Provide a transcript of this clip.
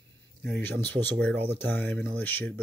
You know, I'm supposed to wear it all the time and all this shit, but.